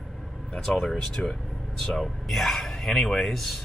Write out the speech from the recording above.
That's all there is to it. So, yeah, anyways,